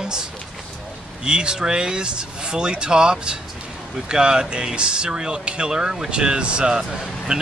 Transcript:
Yeast raised, fully topped. We've got a cereal killer, which is vanilla.